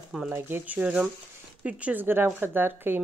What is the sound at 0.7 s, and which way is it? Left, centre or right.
Speech, right.